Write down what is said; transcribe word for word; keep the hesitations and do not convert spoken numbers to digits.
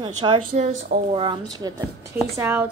I'm gonna charge this, or I'm just gonna get the case out.